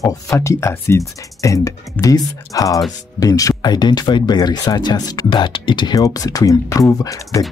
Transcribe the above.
Of fatty acids, and this has been identified by researchers that it helps to improve the